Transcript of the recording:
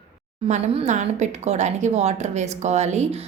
మనం నానబెట్టుకోవడానికి వాటర్ వేసుకోవాలి.